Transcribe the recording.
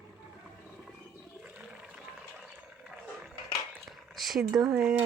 সিদ্ধ হয়ে গেছে।